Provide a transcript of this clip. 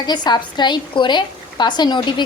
Subscribe করে পাশে notification.